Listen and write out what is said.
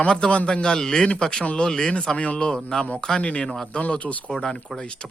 సమర్థవంతంగా లేని పక్షంలో, లేని సమయంలో నా ముఖాన్ని నేను అద్దంలో చూసుకోవడానికి కూడా.